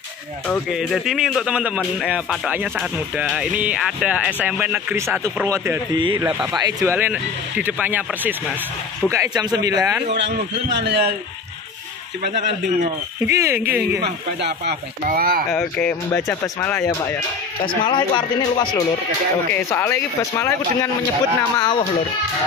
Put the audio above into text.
Oke, jadi ini untuk teman-teman ya, patokannya sangat mudah. Ini ada SMP Negeri 1 Purwodadi. Lah Bapak jualnya di depannya persis, Mas. Buka jam 9. Orang muslim kan ya sifatnya kan dengar. Nggih. Baca apa? Basmalah. Oke, membaca basmalah ya, Pak ya. Basmalah itu artinya luas loh, Lur. Oke, soalnya ini basmalah itu dengan menyebut nama Allah, Lur.